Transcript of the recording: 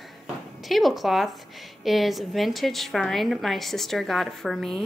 Tablecloth is vintage find. My sister got it for me.